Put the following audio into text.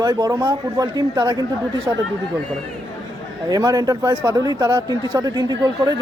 জয় বড়মা football team তারা কিন্তু দুটি শটে দুটি গোল করে। এমআর এন্টারপ্রাইজ পাটুলি তারা তিনটি শটে তিনটি গোল করে।